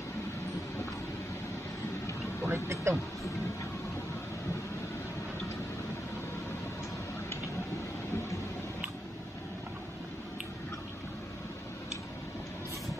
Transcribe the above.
Politik to.